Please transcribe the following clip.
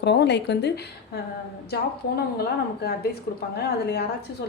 Like வந்து job போனவங்களாம் நமக்கு advice கொடுப்பாங்க. அதில் யாராச்சும்.